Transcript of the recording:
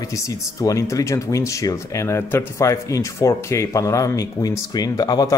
Seats to an intelligent windshield and a 35-inch 4K panoramic windscreen, the Avatr